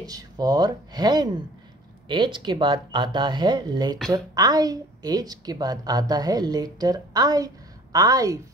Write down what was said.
H for hen. H के बाद आता है letter I. H के बाद आता है letter I. I.